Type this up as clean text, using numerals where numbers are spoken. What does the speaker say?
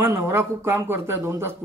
नवरा खूप काम करतोय, 2 तास.